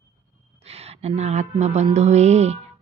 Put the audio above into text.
ನನ್ನ ಆತ್ಮ ಬಂಧುವೇ.